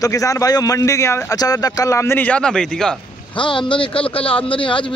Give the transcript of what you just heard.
तो किसान भाइयों मंडी के यहाँ, अच्छा दादा कल आमदनी ज़्यादा भई थी का? हाँ, आमदनी कल आमदनी आज भी।